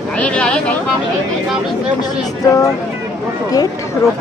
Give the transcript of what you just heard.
This is the gate.